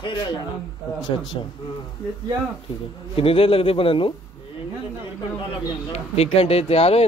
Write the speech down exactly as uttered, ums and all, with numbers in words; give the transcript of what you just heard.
अच्छा अच्छा, ठीक है। कितनी देर लगती बनन नूं? एक घंटे तैयार हो।